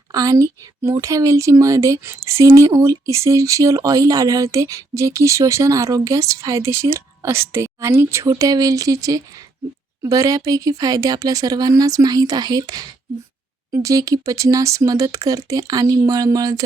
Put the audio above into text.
आणि मोठ्या वेलचीमध्ये cineole essential oil आढळते, जे की श्वसन आरोग्यास फायदेशीर असते. आणि छोट्या वेलचीचे बऱ्यापैकी फायदे आपल्या सर्वांनाच माहीत आहेत, जे की पचनास मदत करते आणि मळमळ.